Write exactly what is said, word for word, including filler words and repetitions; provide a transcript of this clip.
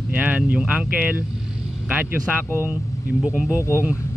Yan, yung ankle, kahit yung sakong, yung bukong-bukong.